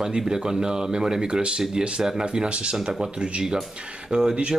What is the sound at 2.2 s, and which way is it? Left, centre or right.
Speech, right.